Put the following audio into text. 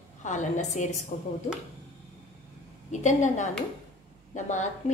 ಹಾಲನ್ನು ಸೇರಿಸ್ಕೋಬಹುದು. ಇದನ್ನು ನಾನು ನಮ್ಮ ಆತ್ಮೀಯ.